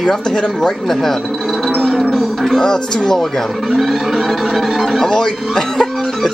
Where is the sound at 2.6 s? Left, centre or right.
Centre.